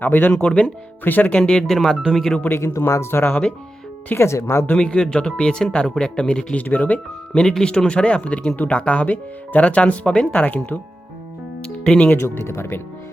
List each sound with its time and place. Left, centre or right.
0.0 s speech: left
0.3 s speech: centre
1.0 s speech: left; by 2.0 s centre
2.0 s speech: centre
2.4 s speech: left
2.7 s speech: left
4.1 s speech: left
4.8 s speech: centre
7.4 s speech: centre
11.6 s music: centre
12.2 s speech: left